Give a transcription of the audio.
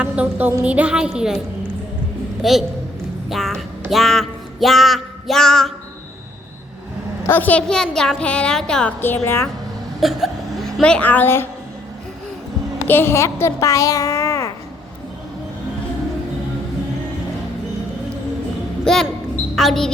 ำตรงๆนี้ได้คืออะไร เฮ้ย อย่า อย่า อย่า อย่า โอเคเพื่อนยอมแพ้แล้วจะออกเกมแล้ว ไม่เอาเลย เกมแฮกเกินไปอ่ะ เพื่อนเอาดี